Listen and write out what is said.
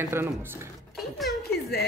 Entrando mosca. Quem não quiser.